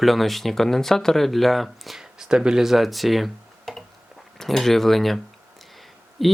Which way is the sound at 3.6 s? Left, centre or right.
Centre.